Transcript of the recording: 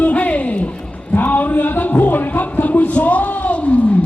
ให้ชาวเรือทั้งคู่นะครับท่านผู้ชม